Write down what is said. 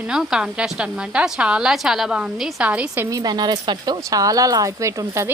Contrast అనమాట. చాలా చాలా బాగుంది సారీ. సెమీ బెనారస్ పట్టు, చాలా లైట్ వెయిట్ ఉంటుంది.